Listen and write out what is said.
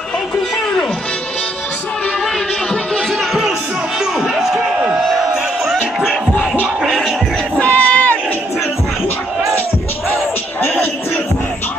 Uncle Murda, Saudi Arabia, Brooklyn to the building. Let's go.